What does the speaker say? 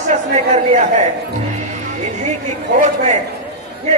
राक्षस ने कर लिया है। इन्हीं की खोज में ये।